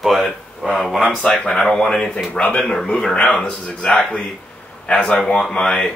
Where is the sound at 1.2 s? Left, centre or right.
Centre.